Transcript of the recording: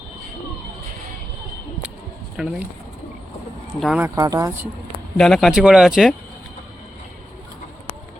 ডানা দেখি। ডানা কাটা আছে। ডানা কাঁচি করা আছে।